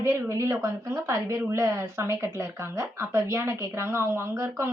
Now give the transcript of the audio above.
பேர் வெளியில உட்காந்துருக்காங்க, பாதி பேர் உள்ள சமையக்கட்டில் இருக்காங்க. அப்போ வியானா கேட்குறாங்க, அவங்க அங்கே இருக்காங்க.